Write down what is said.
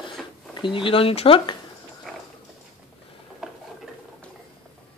Can you get on your truck?